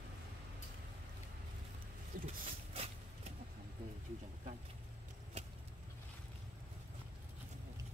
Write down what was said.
អត់ទេជួយចាំបកាច់។